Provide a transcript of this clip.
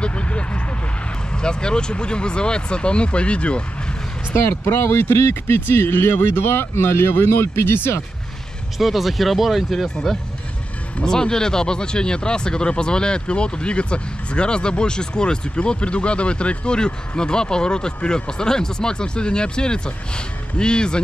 Такую интересную штуку. Сейчас, короче, будем вызывать сатану по видео. Старт правый 3 к 5, левый 2 на левый 0, 50. Что это за херобора, интересно, да? На самом деле это обозначение трассы, которое позволяет пилоту двигаться с гораздо большей скоростью. Пилот предугадывает траекторию на два поворота вперед. Постараемся с Максом сегодня не обсериться и за